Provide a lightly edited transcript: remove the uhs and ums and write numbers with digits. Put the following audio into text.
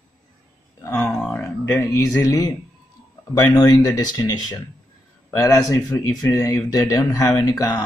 easily by knowing the destination. Whereas if they don't have any